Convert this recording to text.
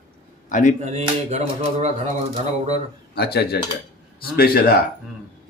आणि आणि गरम मसाला थोडा, धना पावडर. अच्छा, स्पेशल हा.